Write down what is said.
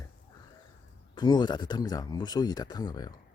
붕어가 따뜻합니다. 물속이 따뜻한가 봐요.